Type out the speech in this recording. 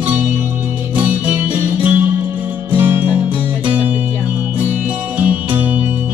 Τα παιδιά.